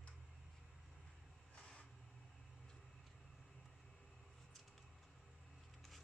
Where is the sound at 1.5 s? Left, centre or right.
Centre.